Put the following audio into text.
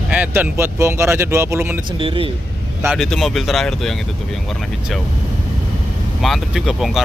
Edan buat bongkar aja 20 menit sendiri. Tadi itu mobil terakhir tuh yang itu tuh, yang warna hijau. Mantep juga bongkar.